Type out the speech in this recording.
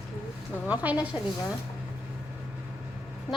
Okay na siya, di ba?